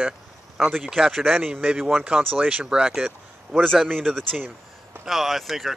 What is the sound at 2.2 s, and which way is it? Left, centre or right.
Speech, right.